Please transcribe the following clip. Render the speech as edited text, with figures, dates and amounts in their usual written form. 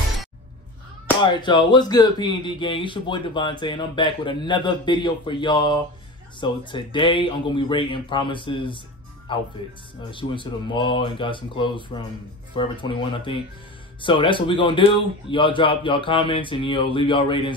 All right, y'all. What's good, P&D gang? It's your boy Devontae, and I'm back with another video for y'all. So today, I'm gonna be rating Promise's outfits. She went to the mall and got some clothes from Forever 21, I think. So that's what we're gonna do. Y'all drop y'all comments and, you know, leave y'all ratings.